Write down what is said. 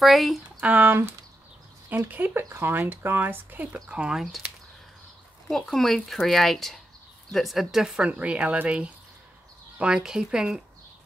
Free, and keep it kind, guys, keep it kind. What can we create that's a different reality by keeping